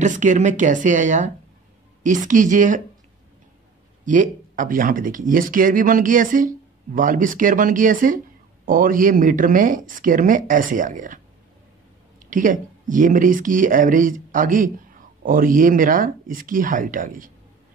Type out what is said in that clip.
Square में कैसे आया इसकी ये अब यहाँ पे देखिए, ये स्क्वायर भी बन गई ऐसे, वाल भी स्क्वायर बन गई ऐसे, और ये मीटर में स्क्वायर में ऐसे आ गया। ठीक है, ये मेरी इसकी एवरेज आ गई और ये मेरा इसकी हाइट आ गई।